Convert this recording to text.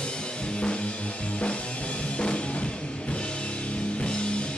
(no speech)